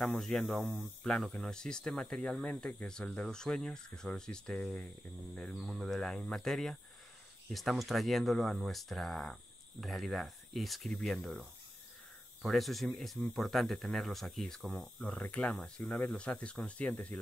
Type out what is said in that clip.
Estamos yendo a un plano que no existe materialmente, que es el de los sueños, que solo existe en el mundo de la inmateria, y estamos trayéndolo a nuestra realidad y escribiéndolo. Por eso es importante tenerlos aquí, es como los reclamas, y una vez los haces conscientes y